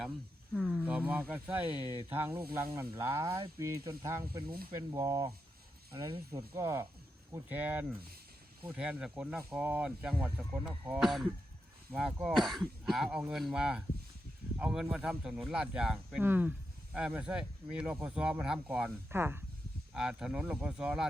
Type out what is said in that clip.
ม อืม ต่อมาก็ใช้ทางลูกลังนั่นหลายปีจนทางเป็นหลุมเป็นบ่ออะไรที่สุดก็ผู้แทนสกลนคร จังหวัดสกลนคร มาก็หาเอาเงินมาทำถนนลาดยางเป็น อืม ไม่ใช่มีรพสมาทำก่อน ค่ะ ถนนรพสลาด